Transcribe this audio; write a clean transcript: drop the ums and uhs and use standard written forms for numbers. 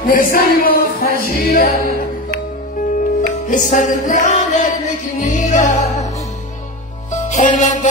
Les animaux fragiles, et ça de planète.